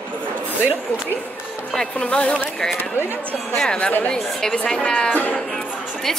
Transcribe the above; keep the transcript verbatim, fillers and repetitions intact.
Wil je nog koffie? Ja, ik vond hem wel heel lekker. Ja. Wil je het? Ja, waarom niet? Hey, we zijn uh, dit